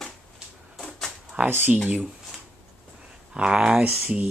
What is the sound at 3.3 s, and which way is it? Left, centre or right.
Speech, centre.